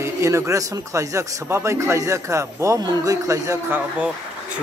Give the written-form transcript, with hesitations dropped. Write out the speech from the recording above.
Inauguration khlaijak, swba bai khlaijak kha, bo mungwi khlaijak kha, obo.